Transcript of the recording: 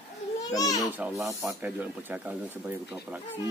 Dan ini insya Allah partai juga mempercayakan lôn sebagai ketua fraksi.